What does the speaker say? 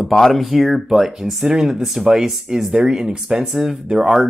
The bottom here, but considering that this device is very inexpensive, there are